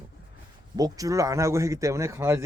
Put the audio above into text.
목줄을 안 하고 하기 때문에 강아지.